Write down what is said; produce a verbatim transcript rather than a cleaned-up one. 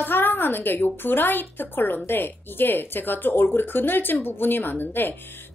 사랑하는 게 요 브라이트 컬러인데 이게 제가 좀 얼굴이 그늘진 부분이 많은데.